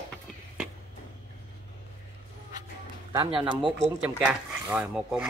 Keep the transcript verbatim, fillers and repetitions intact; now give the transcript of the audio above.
tám trăm năm mươi mốt bốn trăm k. Rồi một con.